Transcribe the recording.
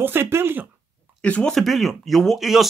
Worth a billion. It's worth a billion. Your